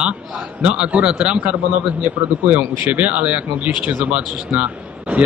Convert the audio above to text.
No akurat ram karbonowych nie produkują u siebie, ale jak mogliście zobaczyć na